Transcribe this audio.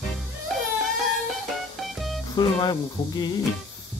풀 말고 고기.